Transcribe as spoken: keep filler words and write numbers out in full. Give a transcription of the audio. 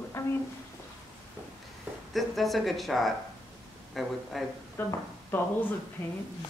I mean, Th- that's a good shot. I would, I, the bubbles of paint.